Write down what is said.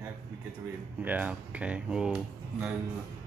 Have we get real. Yeah, okay. អូ នៅ។